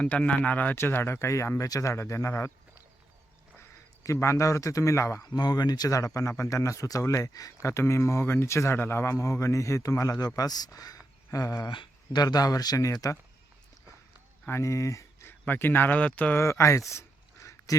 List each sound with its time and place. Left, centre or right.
0.0 s a man's voice: centre; by 5.2 s left
5.2 s a man's voice: left
11.7 s speech: left
14.4 s speech: left
15.3 s speech: left
16.4 s a sound: left